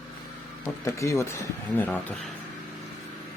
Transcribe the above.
От такий от генератор.